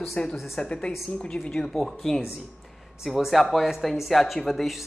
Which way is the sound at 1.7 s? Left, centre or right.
Centre.